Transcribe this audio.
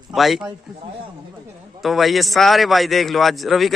भाई। तो भाई ये सारे भाई देख लो आज रवि।